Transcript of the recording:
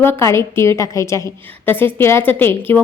काळे तीळ टाकायचे आहे. तसेच तिळाचं तेल किंवा